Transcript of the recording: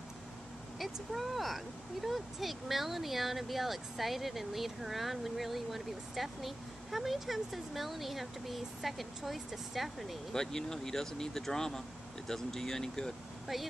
It's wrong. You don't take Melanie out and be all excited and lead her on when really you want to be with Stephanie. How many times does Melanie have to be second choice to Stephanie? But you know, he doesn't need the drama. It doesn't do you any good. But you